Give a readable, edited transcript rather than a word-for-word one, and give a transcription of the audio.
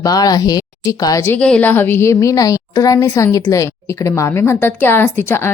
बाळ आहे, ती काळजी घ्यायला हवी हे मी नाही, डॉक्टरांनी सांगितलंय. इकडे मामी म्हणतात की आज तिच्या.